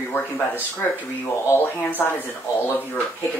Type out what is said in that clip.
You working by the script? Were you all hands-on? Is it all of your picking